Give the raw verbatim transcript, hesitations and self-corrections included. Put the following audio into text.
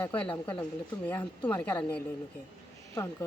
কইলাম কইলাম বলে তুমি এখন তোমার কেরা নিয়ে এলো নুকে? তখন।